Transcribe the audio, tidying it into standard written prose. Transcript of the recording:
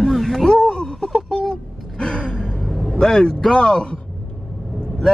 Come on, hurry up. Let's go.